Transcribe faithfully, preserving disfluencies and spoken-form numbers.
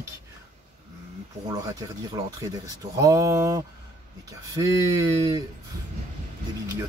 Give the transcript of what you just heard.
Nous pourrons leur interdire l'entrée des restaurants, des cafés, des bibliothèques.